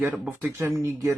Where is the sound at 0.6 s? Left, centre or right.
Right.